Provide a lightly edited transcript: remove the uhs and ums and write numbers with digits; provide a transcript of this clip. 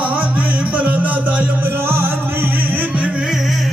મારા દાદા યમરાજની દેવી.